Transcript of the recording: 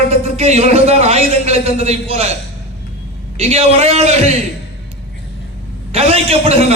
போராட்டத்திற்கு இவர்கள் தான் ஆயுதங்களை தந்ததை போல இங்கே உரையாடல்கள் கதைக்கப்படுகின்றன.